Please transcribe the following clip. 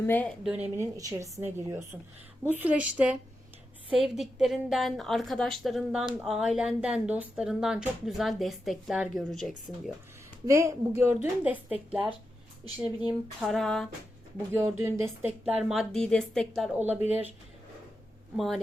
Döneminin içerisine giriyorsun. Bu süreçte sevdiklerinden, arkadaşlarından, ailenden, dostlarından çok güzel destekler göreceksin diyor. Ve bu gördüğün destekler, işte ne bileyim para, bu gördüğün destekler maddi destekler olabilir, manevi.